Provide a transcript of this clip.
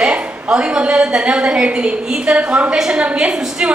ಅವ್ರಿಗೆ ಮೊದಲೇ ಧನ್ಯವಾದ ಹೇಳ್ತೀನಿ. ಈ ತರ ಕಾಂಪಿಟೇಷನ್ ನಮಗೆ ಸೃಷ್ಟಿ.